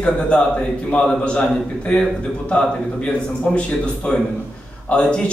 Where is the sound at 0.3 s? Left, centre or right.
Left.